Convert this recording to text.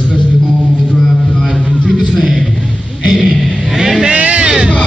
Especially home on the drive tonight. In Jesus' name, amen. Amen.